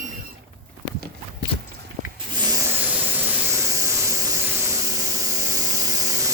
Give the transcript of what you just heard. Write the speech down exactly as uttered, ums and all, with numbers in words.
(no speech)